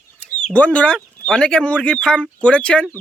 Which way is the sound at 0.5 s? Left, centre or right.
Left.